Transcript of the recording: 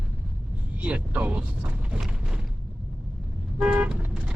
কি একটা অবস্থা।